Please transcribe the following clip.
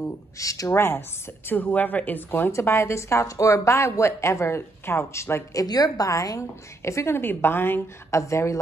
Stress to whoever is going to buy this couch or buy whatever couch. Like if you're going to be buying a very